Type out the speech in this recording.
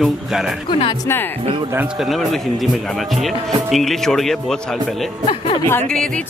क्यों गा रहा है? को नाचना है। मेरे को डांस करना है, मेरे को हिंदी में गाना चाहिए। इंग्लिश छोड़ गया बहुत साल पहले। अंग्रेजी।